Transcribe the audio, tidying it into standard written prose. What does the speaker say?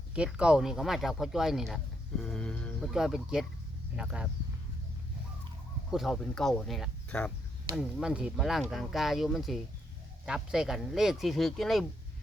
79นี่ก็มาจากพ่อจ้อยนี่แหละ อืม พ่อจ้อยเป็นเจ็ดแล้วก็ผู้เฒ่าเป็นเก้านี่แหละ ครับ มันสิมาล่างกลางกาอยู่มันสิจับใส่กันเลขสิถืออยู่ใน